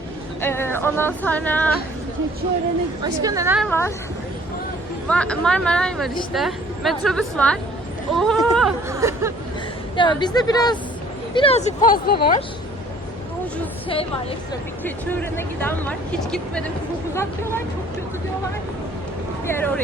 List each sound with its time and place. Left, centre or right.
0.4 s speech: centre
3.0 s speech: centre
5.0 s speech: centre
9.9 s a woman's voice: centre
13.8 s a woman's voice: centre
19.5 s speech: centre